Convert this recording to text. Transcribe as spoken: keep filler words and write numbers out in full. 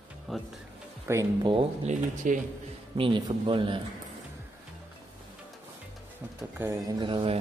Вот пейнтбол для детей, мини-футбольная. Вот такая игровая.